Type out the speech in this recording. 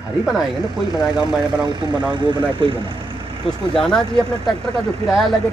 घर ही बनाएंगे ना, कोई बनाएगा, मैं बनाऊँ, तुम बनाओगे, वो बनाए, कोई बनाए, तो उसको जाना चाहिए अपने ट्रैक्टर का जो किराया लगे।